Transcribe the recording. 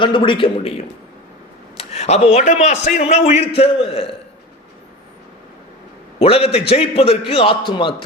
கண்டுபிடிக்க முடியும். அப்ப உடம்பு அசையணும்னா உயிர் தேவை. உலகத்தை ஜெயிப்பதற்கு ஆத்துமா.